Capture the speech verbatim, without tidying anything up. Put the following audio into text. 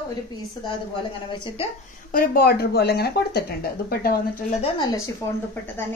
ഒരു പീസ് അതുപോലെ ഇങ്ങനെ വെച്ചിട്ട് ഒരു ബോർഡർ പോലെ ഇങ്ങനെ കൊടുത്തിട്ടുണ്ട്. ദുപ്പട്ട വന്നിട്ടുള്ളത് നല്ല ഷിഫോൺ ദുപ്പട്ട തന്നെ.